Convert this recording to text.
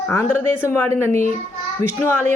ఆంధ్రదేశం వాడినని, విష్ణు ఆలయం.